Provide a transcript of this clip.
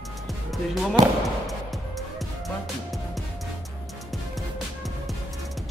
Protegeu a mão. Bateu.